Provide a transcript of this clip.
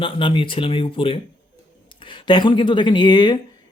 নামিয়েছিলাম এই উপরে। তো এখন কিন্তু দেখেন এ